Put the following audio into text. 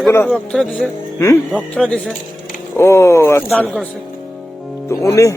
ভক্তরা দিছে। হুম? ভক্তরা দিছে। ও আচ্ছা, দান করছে। তো উনি।